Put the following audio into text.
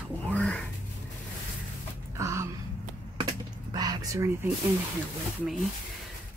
or bags or anything in here with me.